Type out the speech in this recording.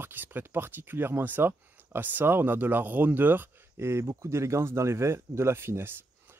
Qui se prête particulièrement à ça. On a de la rondeur et beaucoup d'élégance dans les vins, de la finesse.